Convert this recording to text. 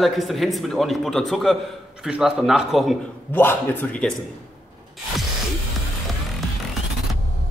Christian Henze mit ordentlich Butter, Zucker. Viel Spaß beim Nachkochen. Boah, jetzt wird gegessen.